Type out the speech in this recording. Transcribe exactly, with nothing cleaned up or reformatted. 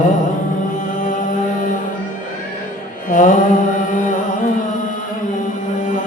ಆ.